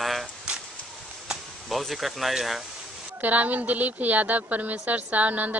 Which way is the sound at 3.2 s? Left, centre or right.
Right.